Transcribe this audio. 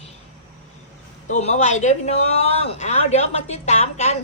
ต้มเอาไว้เด้อพี่น้อง เอา เดี๋ยวมาติดตามกัน